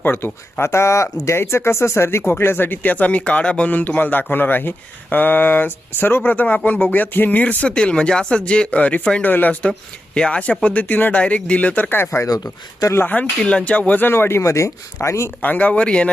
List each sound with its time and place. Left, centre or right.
0.0 s speech: left; by 3.7 s centre
3.7 s speech: left
13.4 s speech: centre
14.1 s speech: left
14.4 s speech: left
15.4 s speech: left